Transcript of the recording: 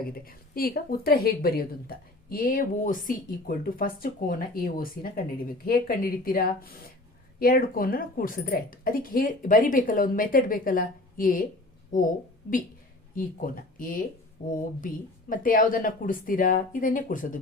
ಆಗಿದೆ. ಈಗ ಉತ್ತರ ಹೇಗೆ ಬರೆಯೋದು ಅಂತ, AOC equal to first ಕೋನ AOCನ ಕಂಡುಹಿಡಿಬೇಕು. ಹೇಗೆ ಕಂಡುಹಿಡಿತೀರಾ? ಎರಡು ಕೋನ ಕೂಡಿಸಿದ್ರೆ ಆಯಿತು. ಅದಕ್ಕೆ ಬರಿಬೇಕಲ್ಲ, ಒಂದು ಮೆಥಡ್ ಬೇಕಲ್ಲ. AOB, ಈ ಕೋನ AOB ಮತ್ತು ಯಾವುದನ್ನು ಕೂಡಿಸ್ತೀರಾ? ಇದನ್ನೇ ಕೂಡಿಸೋದು.